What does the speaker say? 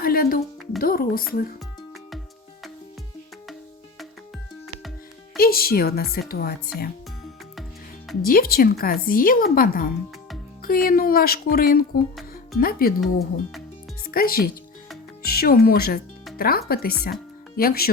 Нагляду дорослих. І ще одна ситуація. Дівчинка з'їла банан, кинула шкуринку на підлогу. Скажіть, що може трапитися, якщо